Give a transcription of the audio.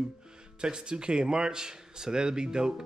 Texas 2K in March, so that'll be dope.